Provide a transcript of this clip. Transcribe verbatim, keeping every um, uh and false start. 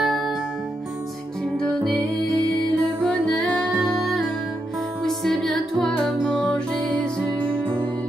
Ce qui me donnait le bonheur, oui, c'est bien toi, mon Jésus.